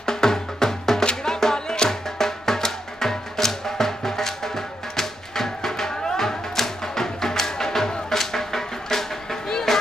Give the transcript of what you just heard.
(no speech)